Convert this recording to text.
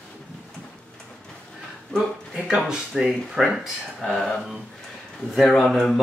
Well, here comes the print. There are no